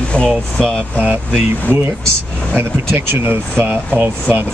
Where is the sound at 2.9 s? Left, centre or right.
Right.